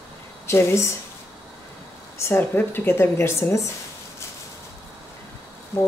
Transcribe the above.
Ceviz serpip tüketebilirsiniz. Bu